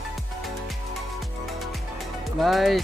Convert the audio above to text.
Bye.